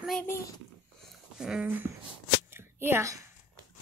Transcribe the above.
Maybe? Yeah.